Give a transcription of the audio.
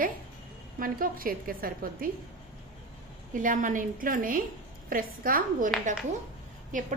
మనకి ఒక చేతికే సరిపోద్ది. ఇలా మన ఇంట్లోనే ఫ్రెష్గా గోరింటాకు ఎప్పుడు.